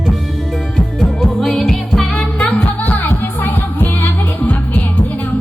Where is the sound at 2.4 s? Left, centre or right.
Left.